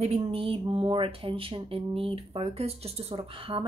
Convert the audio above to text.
Maybe need more attention and need focus just to sort of